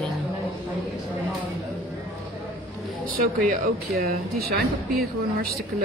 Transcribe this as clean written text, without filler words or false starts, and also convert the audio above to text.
Zo kun je ook je designpapier gewoon hartstikke leuk.